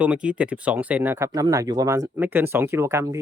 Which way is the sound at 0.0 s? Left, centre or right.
Centre.